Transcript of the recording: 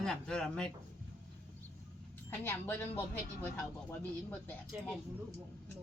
หยำเท่าละเม็ด ขันยำเบิดมันบ่เผ็ดอีบ่เฒ่าบอกว่าบีมันบ่แตก จะเห็นลูก